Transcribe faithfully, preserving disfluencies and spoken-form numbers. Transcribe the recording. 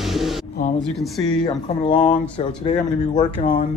Um, as you can see, I'm coming along. So today I'm gonna be working on